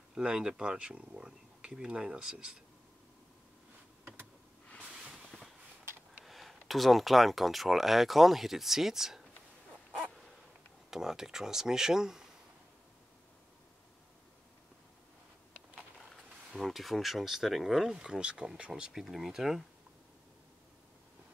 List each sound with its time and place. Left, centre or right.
0.1 s speech: centre
4.8 s a sound: centre
6.2 s speech: centre
10.9 s speech: centre
16.1 s speech: centre